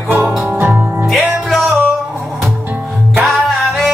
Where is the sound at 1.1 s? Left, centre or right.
Centre.